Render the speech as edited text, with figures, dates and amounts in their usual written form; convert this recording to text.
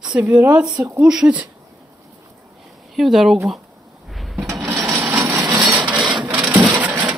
Собираться, кушать и в дорогу.